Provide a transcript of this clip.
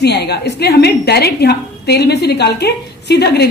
नहीं आएगा। इसलिए हमें डायरेक्ट यहाँ तेल में से निकाल के सीधा ग्रेवी।